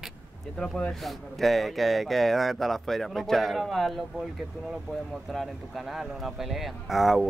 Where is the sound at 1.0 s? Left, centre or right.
Centre.